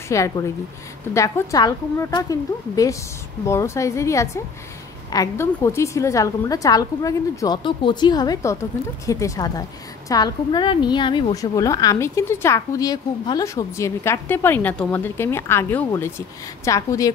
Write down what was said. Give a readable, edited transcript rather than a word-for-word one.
Share করে দিই। তো দেখো চাল কুমড়োটা কিন্তু বেশ বড় সাইজেরই আছে, একদম কচি ছিল চাল কুমড়োটা। চাল কুমড়া কিন্তু যত কচি হবে তত কিন্তু খেতে স্বাদ হয়। চাল কুমড়োটা নিয়ে আমি বসে পড়লাম। আমি কিন্তু চাকু দিয়ে খুব ভালো সবজি আমি কাটতে পারি না, তোমাদেরকে আমি আগেও বলেছি চাকু দিয়ে।